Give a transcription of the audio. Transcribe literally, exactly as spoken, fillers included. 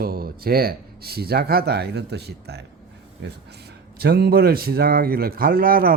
제 시작하다 이런 뜻이 있다. 그래서 정벌을 시작하기를 갈라라.